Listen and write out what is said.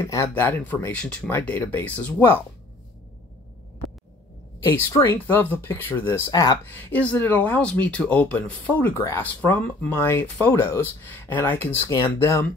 Add that information to my database as well. A strength of the PictureThis app is that it allows me to open photographs from my photos, and I can scan them.